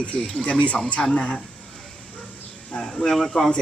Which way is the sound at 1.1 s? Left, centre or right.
Left.